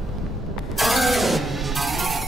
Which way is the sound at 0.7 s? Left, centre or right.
Centre.